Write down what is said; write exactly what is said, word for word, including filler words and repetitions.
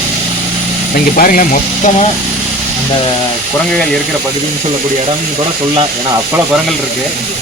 இங்கே பாருங்களேன், மொத்தமாக அந்த குரங்குகள் இருக்கிற பகுதின்னு சொல்லக்கூடிய இடம்னு கூட சொல்லலாம். ஏன்னா அவ்வளோ குரங்குகள் இருக்குது.